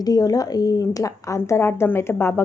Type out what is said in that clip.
వీడియోలో ఈ ఇంట్లో అంతరార్థం అయితే బాబా.